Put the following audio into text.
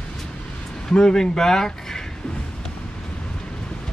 Moving back.